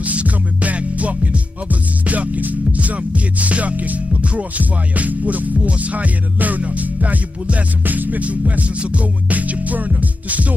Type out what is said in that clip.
Is coming back bucking, others is ducking. Some get stuck in a crossfire with a force higher to learner. Valuable lesson from Smith and Wesson, so go and get your burner. The story.